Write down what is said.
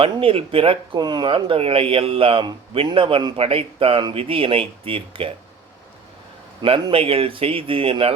மண்ணில் பிறக்கும் மாந்தர்களை எல்லாம் விண்ணவன் படைத்தான் விதியினை தீர்க்க. நன்மைகள் செய்து.